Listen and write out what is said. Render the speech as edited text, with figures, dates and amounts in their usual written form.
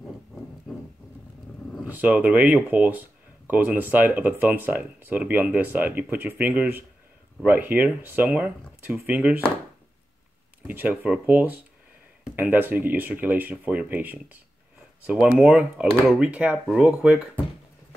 So the radial pulse goes on the side of the thumb side. So it'll be on this side. You put your fingers right here somewhere, two fingers. You check for a pulse, and that's how you get your circulation for your patients. So one more, a little recap real quick.